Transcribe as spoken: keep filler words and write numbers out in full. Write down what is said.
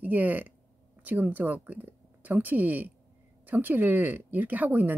이게 지금 저 정치 정치를 이렇게 하고 있는.